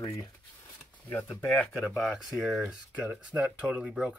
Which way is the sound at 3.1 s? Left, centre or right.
Right.